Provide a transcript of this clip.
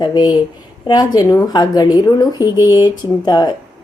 ರಾಜನು ಹಗಲಿರುಳು ಹೀಗೆಯೇ.